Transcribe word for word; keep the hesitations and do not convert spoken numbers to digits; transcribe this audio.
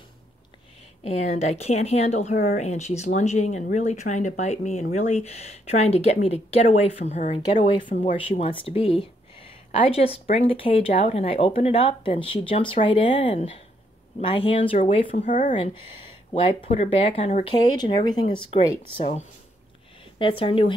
and I can't handle her, and she's lunging and really trying to bite me and really trying to get me to get away from her and get away from where she wants to be, I just bring the cage out and I open it up, and she jumps right in, and my hands are away from her, and I put her back on her cage, and everything is great. So that's our new